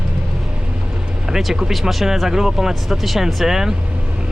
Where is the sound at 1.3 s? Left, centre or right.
Centre.